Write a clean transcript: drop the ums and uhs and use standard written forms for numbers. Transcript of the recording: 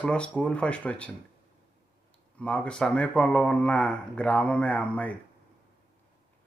School first వచ్చింది. మాకు సమీపంలో ఉన్న గ్రామమే ఆ అమ్మాయిది.